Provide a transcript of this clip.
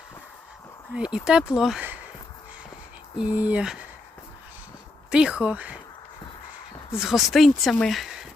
І тепло, і тихо, з гостинцями.